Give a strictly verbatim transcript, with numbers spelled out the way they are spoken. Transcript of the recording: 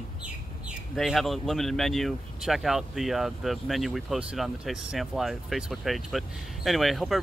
They have a limited menu. Check out the, uh, the menu we posted on the Taste of Sandfly Facebook page. But anyway, I hope everybody.